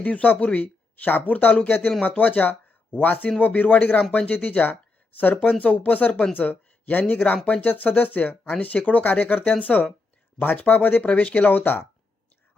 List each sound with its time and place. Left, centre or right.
0.0 s speech: left
5.3 s speech: left
6.5 s a sound: left
7.1 s speech: left